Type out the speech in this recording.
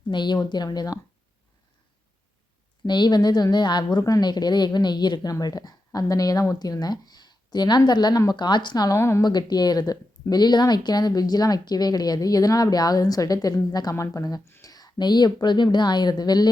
நெய்யை ஊற்றிட வேண்டியதான். நெய் வந்து இது வந்து உருக்குன நெய் கிடையாது, ஏற்கனவே நெய் இருக்குது நம்மள்ட்ட, அந்த நெய்யை தான் ஊற்றிருந்தேன். இது என்னன்னு தெரில, நம்ம காய்ச்சினாலும் ரொம்ப கெட்டியாயிருது. வெளியில் தான் வைக்கிறேன், இந்த ஃப்ரிட்ஜெலாம் வைக்கவே கிடையாது. எதனால் அப்படி ஆகுதுன்னு சொல்லிட்டு தெரிஞ்சிருந்தால் கமெண்ட் பண்ணுங்கள். நெய் எப்பொழுதுமே இப்படி தான் ஆயிடுது. வெளில.